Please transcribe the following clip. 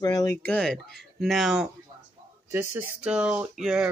Really good. Now, this is still your